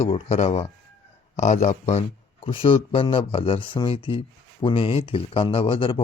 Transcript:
Support करावा. आज आपण कृषी उत्पन्न बाजार समिती, पुणे येथील कांदा बाजार भाव.